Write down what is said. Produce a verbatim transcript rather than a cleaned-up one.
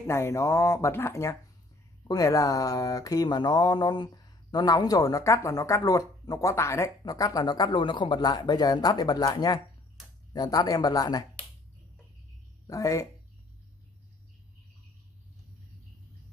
Này nó bật lại nha. Có nghĩa là khi mà nó nó nó nóng rồi nó cắt là nó cắt luôn, nó quá tải đấy, nó cắt là nó cắt luôn, nó không bật lại. Bây giờ em tắt để bật lại nha. Giờ em tắt em bật lại này. Đấy.